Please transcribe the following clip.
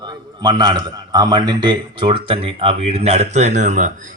മണ്ണാണിത്. ആ മണ്ണിന്റെ ചുവടിൽ തന്നെ, ആ വീടിന്റെ അടുത്ത് തന്നെ നിന്ന്.